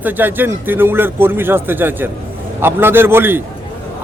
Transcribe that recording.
চাইছেন, তৃণমূলের কর্মী সাজতে চাইছেন। আপনাদের বলি,